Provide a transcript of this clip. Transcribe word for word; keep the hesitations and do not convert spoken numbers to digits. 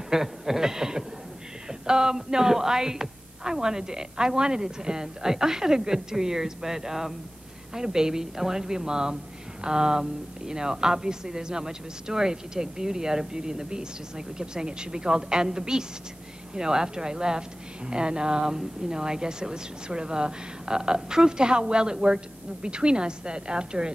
Um, no, I, I wanted to, I wanted it to end. I, I had a good two years, but um, I had a baby. I wanted to be a mom. Um, you know, obviously there's not much of a story if you take Beauty out of Beauty and the Beast. Just like we kept saying, it should be called And the Beast, you know, after I left. Mm-hmm. And, um, you know, I guess it was sort of a, a, a proof to how well it worked between us that after it.